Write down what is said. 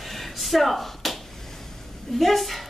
So this